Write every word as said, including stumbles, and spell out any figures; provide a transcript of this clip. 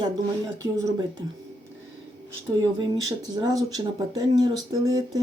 Я думаю, як його зробити. Що його вимішати зразу, чи на пательні розстелити.